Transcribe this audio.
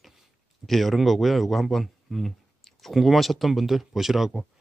이렇게 열은 거고요. 요거 한번 궁금하셨던 분들 보시라고.